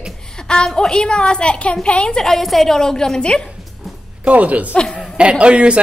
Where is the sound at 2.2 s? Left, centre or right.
Centre.